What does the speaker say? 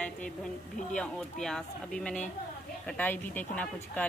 थे भिंडियाँ और प्याज। अभी मैंने कटाई भी देखना कुछ कर।